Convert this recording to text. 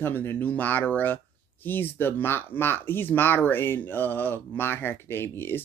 Becoming the new Madara. He's Madara in My Hero Academia.